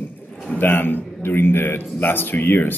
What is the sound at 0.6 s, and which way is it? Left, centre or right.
A man's voice, left.